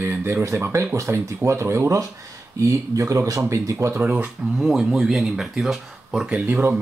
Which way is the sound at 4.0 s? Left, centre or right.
Right.